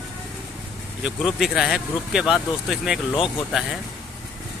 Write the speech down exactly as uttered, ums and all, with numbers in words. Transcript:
जो ग्रुप दिख रहा है, ग्रुप के बाद दोस्तों इसमें एक लॉक होता है।